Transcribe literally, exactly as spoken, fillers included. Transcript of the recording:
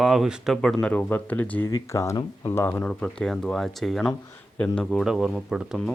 അള്ളാഹു ഇഷ്ടപ്പെടുന്ന രൂപത്തിൽ ജീവിക്കാനും അള്ളാഹുവിനോട് പ്രത്യേകം ദുആ ചെയ്യണം എന്നുകൂടെ ഓർമ്മപ്പെടുത്തുന്നു.